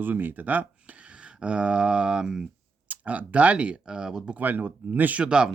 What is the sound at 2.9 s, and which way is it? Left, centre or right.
Speech, right.